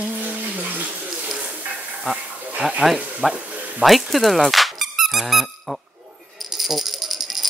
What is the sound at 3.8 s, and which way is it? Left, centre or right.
Squeak, centre.